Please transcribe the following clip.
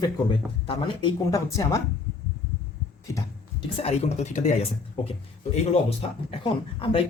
করবে, তার মানে এই কোণটা হচ্ছে আমার থিটা, ঠিক আছে? আর এই কোণটা তো থিটা দেওয়াই আছে। ওকে, তো এই হলো অবস্থা। এখন আমরা এই